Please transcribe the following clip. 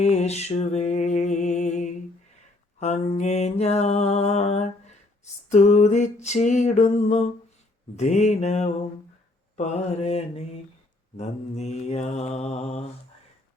യേശുവേ, അങ്ങേ ഞാൻ സ്തുതിച്ചിടുന്നു ദിനവും പരനെ നന്ദിയാ.